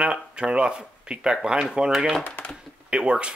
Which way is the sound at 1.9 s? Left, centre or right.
Centre.